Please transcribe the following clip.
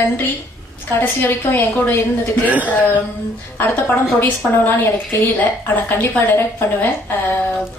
நன்றி கடைசி வரைக்கும் என் கூட இருந்ததுக்கு. அடுத்த படம் ப்ரொடியூஸ் பண்ணுவேனான்னு எனக்கு தெரியல, ஆனால் கண்டிப்பாக டைரக்ட் பண்ணுவேன்.